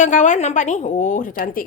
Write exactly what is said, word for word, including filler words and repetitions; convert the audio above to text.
Kawan, nampak ni? Oh, dah cantik.